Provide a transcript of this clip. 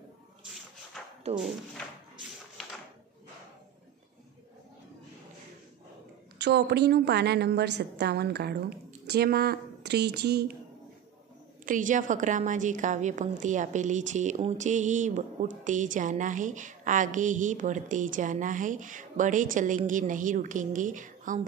તો ચોપડીનું પાના નંબર 57 કાઢો, જેમાં ત્રીજા ફકરામાં જે કાવ્ય પંક્તિ આપેલી છે, ઊંચે હી ઉઠતે જાના હૈ, આગે હી બઢતે જાના હૈ, બઢે ચલેંગે નહીં રૂકેંગે હમ.